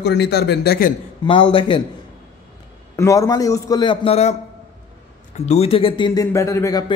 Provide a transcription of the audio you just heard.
করে নিতে পারবেন। দেখেন মাল দেখেন, নর্মালি ইউজ করলে আপনারা 2 থেকে 3 দিন ব্যাটারি ব্যাকআপ।